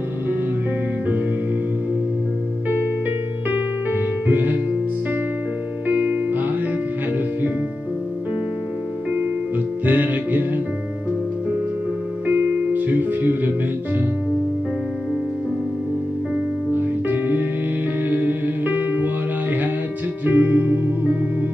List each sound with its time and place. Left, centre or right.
3.4 s music: right
5.9 s music: right
9.8 s music: right
12.3 s music: right
17.1 s music: right
20.2 s music: right